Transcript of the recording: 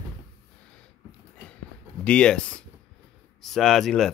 DS, size 11.